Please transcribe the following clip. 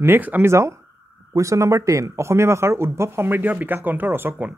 Next আমি যাওঁ question number 10, Asamiya ভাষাৰ উদ্ভৱ, সমৃদ্ধি আৰু বিকাশ গ্ৰন্থৰ ৰচক কোন?